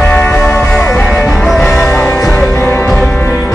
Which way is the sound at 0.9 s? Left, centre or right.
Centre.